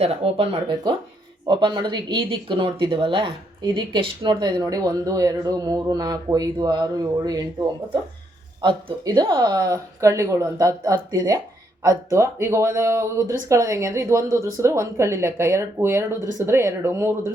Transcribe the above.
ಥರ ಓಪನ್ ಮಾಡಬೇಕು. ಓಪನ್ ಮಾಡಿದ್ರೆ ಈಗ ಈ ದಿಕ್ಕು ನೋಡ್ತಿದ್ದೀವಲ್ಲ, ಈ ದಿಕ್ಕು ಎಷ್ಟು ನೋಡ್ತಾ ಇದ್ದೀವಿ ನೋಡಿ. 1 2 3 4 5 6 7 8 9 10. ಇದು ಕಳ್ಳಿಗಳು ಅಂತ 10 ಇದೆ, 10. ಈಗ ಒಂದು ಉದುರಿಸ್ಕೊಳ್ಳೋದು ಹೆಂಗೆ ಅಂದರೆ, ಇದು ಒಂದು ಉದುರಿಸಿದ್ರೆ ಒಂದು ಕಳ್ಳಿ ಲೆಕ್ಕ, ಎರಡು ಎರಡು ಉದುರಿಸಿದ್ರೆ ಎರಡು, ಮೂರು.